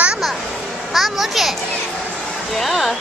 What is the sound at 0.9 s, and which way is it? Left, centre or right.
Speech, centre.